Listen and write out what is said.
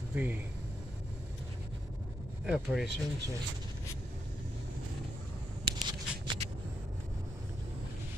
Be a pretty sunset.